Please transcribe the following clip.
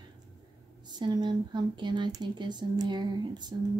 Cinnamon pumpkin, I think, is in there. It's in